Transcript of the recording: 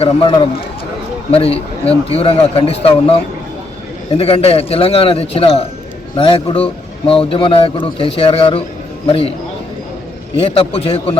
రమ్మనడం మరి మేము తీవ్రంగా ఖండిస్తూ ఉన్నాం. ఎందుకంటే తెలంగాణ తెచ్చిన నాయకుడు మా ఉద్యమ నాయకుడు కేసీఆర్ గారు మరి ఏ తప్పు చేయకుండా.